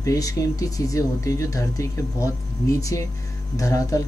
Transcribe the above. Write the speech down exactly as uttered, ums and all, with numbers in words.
बेशकीमती चीज़ें होती हैं जो धरती के बहुत नीचे धरातल।